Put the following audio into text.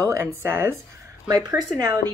And says, my personality